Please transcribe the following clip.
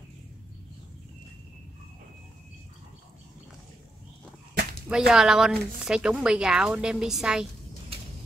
Bây giờ là mình sẽ chuẩn bị gạo đem đi xay.